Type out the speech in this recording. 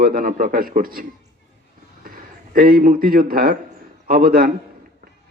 সমবেদনা প্রকাশ করছি। এই মুক্তিযোদ্ধার অবদান।